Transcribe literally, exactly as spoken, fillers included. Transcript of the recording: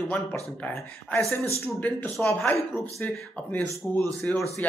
One percent आया है। ऐसे में स्टूडेंट स्वाभाविक रूप से अपने स्कूल से और सी।